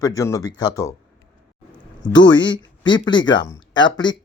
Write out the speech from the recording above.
জন্য বিখ্যাত। 2. পিপলি গ্রাম। অ্যাপ্লিক।